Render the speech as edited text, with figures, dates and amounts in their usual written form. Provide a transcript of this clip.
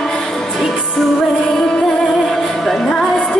Takes away the pain, but I still.